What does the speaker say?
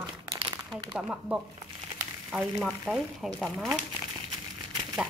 ហើយបន្ទាប់មកបុកឲ្យម៉ត់ទៅហើយបន្ទាប់មកដាក់។